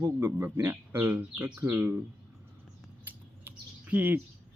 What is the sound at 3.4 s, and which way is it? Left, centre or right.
Chirp, right.